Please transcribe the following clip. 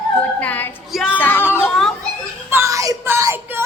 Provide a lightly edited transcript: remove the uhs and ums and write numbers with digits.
Good night. Bye bye.